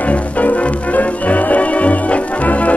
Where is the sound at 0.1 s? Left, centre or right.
Left.